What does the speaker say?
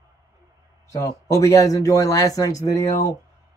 So, hope you guys enjoyed last night's video.